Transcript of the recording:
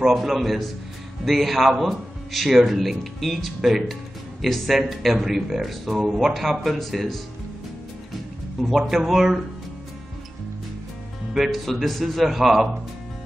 Problem is they have a shared link. Each bit is sent everywhere. So what happens is whatever bit, so this is a hub.